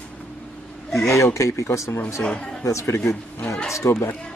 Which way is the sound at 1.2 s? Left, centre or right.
Left.